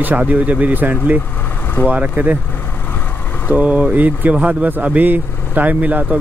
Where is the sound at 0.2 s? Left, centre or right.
Right.